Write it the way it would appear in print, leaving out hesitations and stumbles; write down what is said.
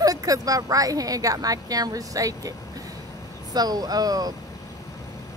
Because my right hand got my camera shaking. So,